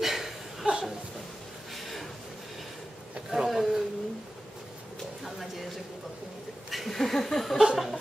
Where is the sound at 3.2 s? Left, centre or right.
Centre.